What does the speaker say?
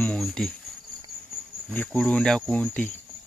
Mu nte, ndi kulunda ku nte.